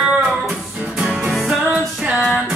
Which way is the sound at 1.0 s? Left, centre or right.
Centre.